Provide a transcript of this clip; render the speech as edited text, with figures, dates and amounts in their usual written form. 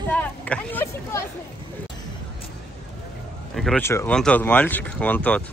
Да, они очень классные. Короче, вон тот мальчик, вон тот.